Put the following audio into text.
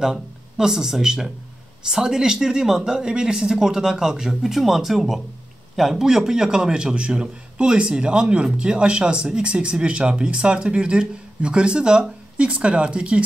Nasılsa işte. Sadeleştirdiğim anda belirsizlik ortadan kalkacak. Bütün mantığım bu. Yani bu yapıyı yakalamaya çalışıyorum. Dolayısıyla anlıyorum ki aşağısı x eksi 1 çarpı x artı 1'dir. Yukarısı da x kare artı 2x.